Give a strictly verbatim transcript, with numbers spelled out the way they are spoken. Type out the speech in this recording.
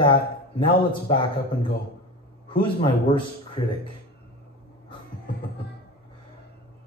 That, now let's back up and go, who's my worst critic?